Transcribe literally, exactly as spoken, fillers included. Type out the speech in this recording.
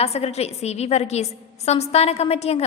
Secretary C V Varghese, സംസ്ഥാന committee അംഗം.